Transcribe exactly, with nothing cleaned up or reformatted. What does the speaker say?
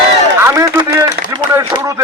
আমি যদি জীবনের শুরুতে।